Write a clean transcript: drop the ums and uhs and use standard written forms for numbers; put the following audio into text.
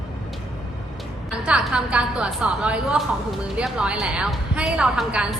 หลังจากทำการตรวจสอบรอยรั่วของถุงมือเรียบร้อยแล้ว ให้เราทำการ